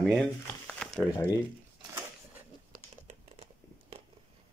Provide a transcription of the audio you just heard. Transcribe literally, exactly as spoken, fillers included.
También, que veis aquí.